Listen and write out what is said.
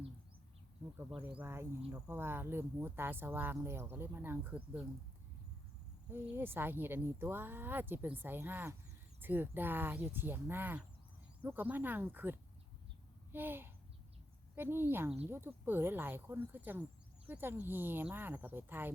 หนูก็บ่ได้ว่าอีหยังดอกเพราะว่าเริ่มหูตาสว่างแล้วก็เลยมานั่งคิดเบิ่ง เอ้ยสาเหตุอันนี้ตัวที่เป็นสายห้าถูกด่าอยู่เถียงหน้า หนูก็มานั่งคิด เอ๊ะ เป็นอีหยังยูทูบเบอร์หลายๆคนคือจังแห่มาแล้วก็ไปถ่าย